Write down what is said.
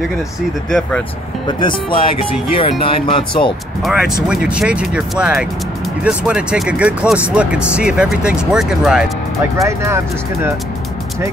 You're gonna see the difference, but this flag is a year and 9 months old. All right, so when you're changing your flag, you just wanna take a good close look and see if everything's working right. Like right now, I'm just gonna take